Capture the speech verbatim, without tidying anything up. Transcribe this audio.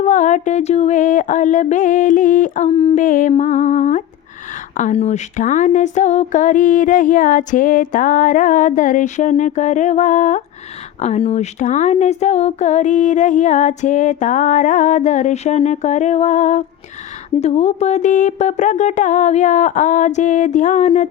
વાટ જુએ અલબેલી અંબે માત. અનુષ્ઠાન સૌ કરી રહ્યા છે તારા દર્શન કરવા. અનુષ્ઠાન સૌ કરી રહ્યા છે તારા દર્શન કરવા. ધૂપ દીપ પ્રગટાવ્યા આજે ધ્યાન.